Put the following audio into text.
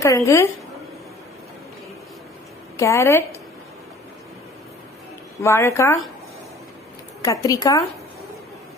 கிழங்கு, கேரட், வாழைக்காய், கத்திரிக்காய்.